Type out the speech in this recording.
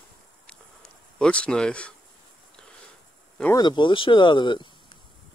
Looks nice. And we're gonna blow the shit out of it.